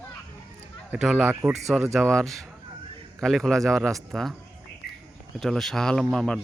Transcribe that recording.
এটা হলো আকুরচর যাওয়ার, কালীখোলা যাওয়ার রাস্তা। এটা হলো শাহ আলম মামার।